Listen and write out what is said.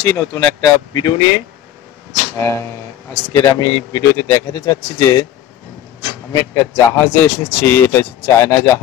নতুন একটা ভিডিও নিয়ে। আজকের আমি ভিডিওতে দেখাতে চাচ্ছি যে আমি একটা জাহাজে এসেছি, এটা হচ্ছে চায়না জাহাজ।